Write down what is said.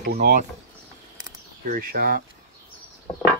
Knife, very sharp.